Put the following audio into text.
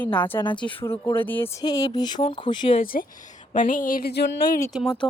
নাচানাচি শুরু করে দিয়েছে। এ ভীষণ খুশি হয়েছে, মানে এর জন্যই রীতিমতো।